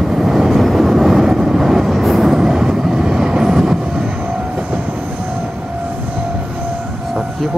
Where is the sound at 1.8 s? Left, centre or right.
Centre.